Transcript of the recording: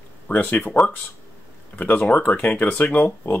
We're going to see if it works. If it doesn't work or I can't get a signal, we'll